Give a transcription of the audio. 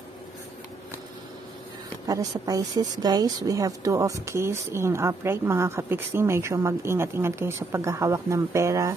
Para sa Pisces, guys, we have two of keys in upright. Mga kapixie, medyo mag-ingat-ingat kayo sa paghahawak ng pera.